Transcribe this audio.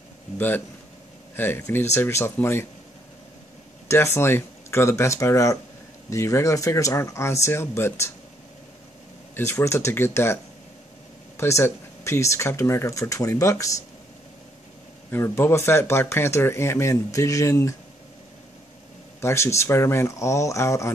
But hey, if you need to save yourself money, definitely go the Best Buy route. The regular figures aren't on sale, but it's worth it to get that playset piece Captain America for 20 bucks. Remember, Boba Fett, Black Panther, Ant-Man, Vision, Black Suit Spider-Man, all out on